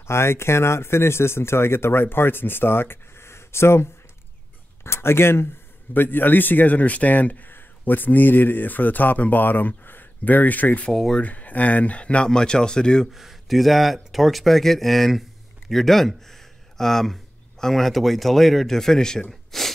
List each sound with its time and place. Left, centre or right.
0.0 s speech: left
5.9 s speech: left
10.9 s speech: centre
11.1 s speech: left
13.1 s speech: centre
19.5 s snort: centre